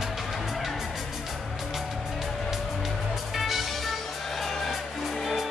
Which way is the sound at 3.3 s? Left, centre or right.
Centre.